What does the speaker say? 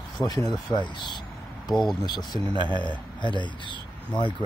Flushing of the face, baldness or thinning of hair, headaches, migraines.